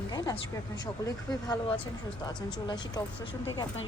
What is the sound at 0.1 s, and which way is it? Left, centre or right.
Speech, centre.